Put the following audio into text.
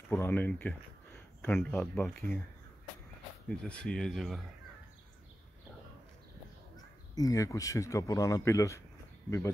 पुराने इनके खंडरात बाकी हैं। ये जैसे ये जगह है, ये कुछ इसका पुराना पिलर भी।